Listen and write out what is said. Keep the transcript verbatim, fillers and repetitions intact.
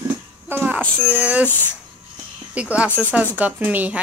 Glasses. The glasses has gotten me.